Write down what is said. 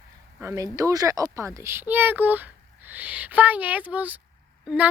Mamy duże opady śniegu. Fajnie jest, bo na